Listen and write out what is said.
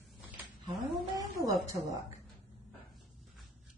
How I want my envelope to look.